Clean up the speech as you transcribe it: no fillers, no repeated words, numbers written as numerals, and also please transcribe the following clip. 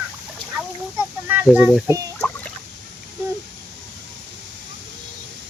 এই যে দেখেন।